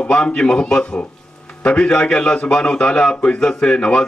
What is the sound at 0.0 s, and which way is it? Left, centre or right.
A man's voice, centre.